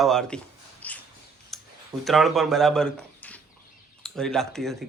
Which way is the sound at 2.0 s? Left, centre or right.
Centre.